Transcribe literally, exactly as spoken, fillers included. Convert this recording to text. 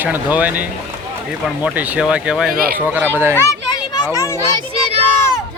ધોવાની એ પણ મોટી સેવા કહેવાય. તો આ છોકરા બધા આવવું હોય.